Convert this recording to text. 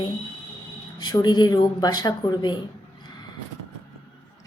শরীরে রোগ বাসা করবে।